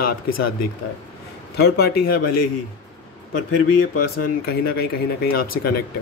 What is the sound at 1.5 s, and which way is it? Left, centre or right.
Speech, left.